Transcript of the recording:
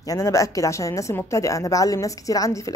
يعني أنا بأكد عشان الناس المبتدئه، أنا بعلم ناس كتير عندي في.